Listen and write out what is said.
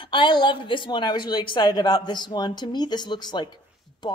I loved this one. I was really excited about this one. To me, this looks like